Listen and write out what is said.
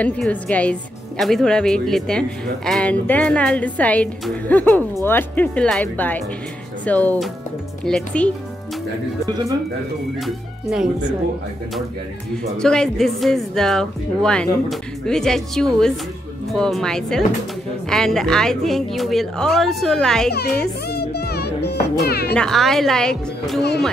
Confused guys, अभी थोड़ा wait लेते हैं and then I'll decide what will I buy. So let's see. That is the only difference. नहीं, sorry. I cannot guarantee. So guys, this is the one which I choose for myself, and I think you will also like this, and I like too much.